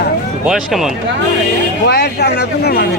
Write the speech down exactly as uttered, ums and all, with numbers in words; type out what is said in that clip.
বয়স কেমন? বয়স আপনার পনেরো মাস।